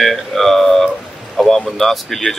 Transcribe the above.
अवाम उन्नास के लिए।